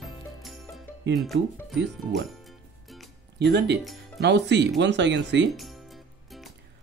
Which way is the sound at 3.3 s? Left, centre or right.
Right.